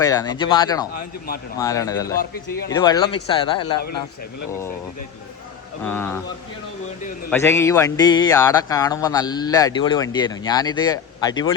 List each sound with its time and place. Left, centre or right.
0.0 s speech: centre
5.8 s speech: centre
7.3 s speech: centre